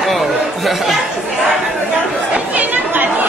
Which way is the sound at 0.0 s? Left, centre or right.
Centre.